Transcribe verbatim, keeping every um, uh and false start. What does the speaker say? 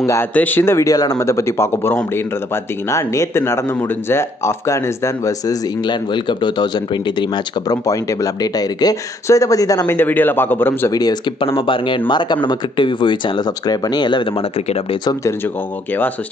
உங்கள் ஆத்திஷ். இந்த வீடியோவில் நம்ம இதை பற்றி பார்க்க போகிறோம் அப்படின்றத பார்த்தீங்கன்னா, நேற்று நடந்து முடிஞ்ச Afghanistan versus England World Cup two thousand twenty three மேட்ச்க்கு அப்புறம் point table update ஆயிருக்கு. ஸோ இதை பற்றி தான் நம்ம இந்த வீடியோவில் பார்க்க போகிறோம். So video skip பண்ணாம பாருங்க. மறக்காம நம்ம கிரிக் டிவி ஃபோர் சேனலை சப்ஸ்கிரைப் பண்ணி எல்லா விதமான கிரிக்கெட் அப்டேட்ஸும் தெரிஞ்சுக்கோங்க, ஓகேவா? ஸோ.